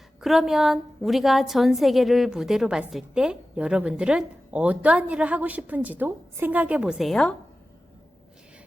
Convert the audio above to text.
그러면 우리가 전 세계를 무대로 봤을 때 여러분들은 어떠한 일을 하고 싶은지도 생각해 보세요.